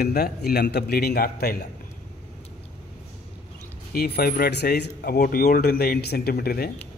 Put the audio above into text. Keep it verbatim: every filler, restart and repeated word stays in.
ಇಲ್ಲಿ ಅಂಥ ಬ್ಲೀಡಿಂಗ್ ಆಗ್ತಾ ಇಲ್ಲ. ಈ fibroid size about ಏಳರಿಂದ ಎಂಟು ಸೆಂಟಿಮೀಟ್ರ್ ಇದೆ.